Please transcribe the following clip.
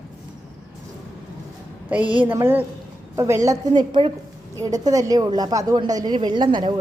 അപ്പോൾ ഈ നമ്മൾ ഇപ്പോൾ വെള്ളത്തിൽ നിന്ന് ഇപ്പോഴും എടുത്തതല്ലേ ഉള്ളൂ. അപ്പോൾ അതുകൊണ്ട് അതിലൊരു വെള്ളം നനവ്.